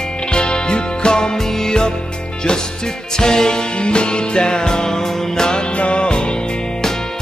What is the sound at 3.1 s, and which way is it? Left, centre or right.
Music, left.